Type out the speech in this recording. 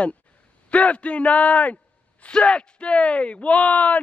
59, 60, 1.